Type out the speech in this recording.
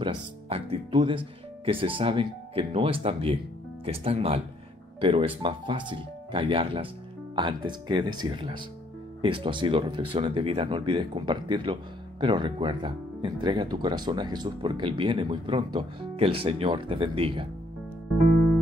Actitudes que se saben que no están bien, que están mal, pero es más fácil callarlas antes que decirlas. Esto ha sido Reflexiones de Vida. No olvides compartirlo, pero recuerda, entrega tu corazón a Jesús porque Él viene muy pronto. Que el Señor te bendiga.